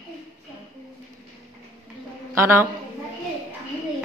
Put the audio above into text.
Ngon không?